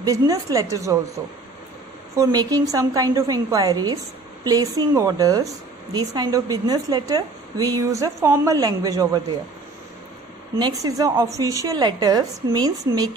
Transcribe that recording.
Business letters also. For making some kind of inquiries, placing orders, these kind of business letter, we use a formal language over there. Next is the official letters, means making